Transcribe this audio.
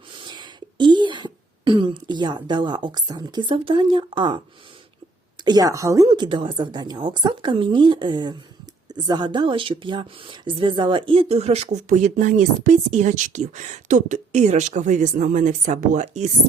І я дала Оксанки завдання, а я Галинки дала завдання, а Оксанка мені загадала, щоб я зв'язала іграшку в поєднанні спиць і гачків. Тобто іграшка вив'язана в мене вся була із